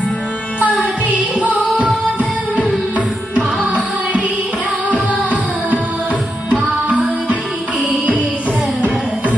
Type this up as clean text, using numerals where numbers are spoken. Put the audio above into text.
അതിമോദം പാടിടാം ആദികേശവ.